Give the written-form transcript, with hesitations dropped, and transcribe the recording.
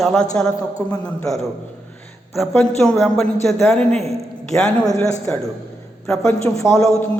చాలా చాలా తక్కువ మంది ఉంటారు. ప్రపంచం వెంబడించే దానిని జ్ఞాని వదిలేస్తాడు. ప్రపంచం ఫాలో అవుతుంది.